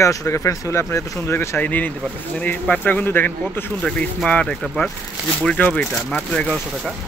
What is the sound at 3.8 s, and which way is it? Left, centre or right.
Speech, centre.